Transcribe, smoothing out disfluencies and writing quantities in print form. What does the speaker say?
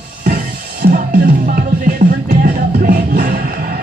Pop them bottles and drink that up.